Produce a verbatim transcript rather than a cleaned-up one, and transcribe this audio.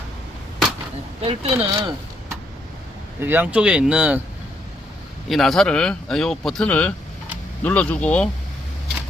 뺄 때는 여기 양쪽에 있는 이 나사를, 아, 요 버튼을 눌러주고.